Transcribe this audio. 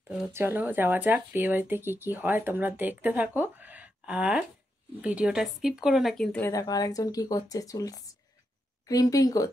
তো চলো যাওয়া যাক, বিয়ে বাড়িতে কী কী হয় তোমরা দেখতে থাকো আর ভিডিওটা স্কিপ করো না কিন্তু। এ দেখো আরেকজন কি করছে, চুল ক্রিম্পিং করছে।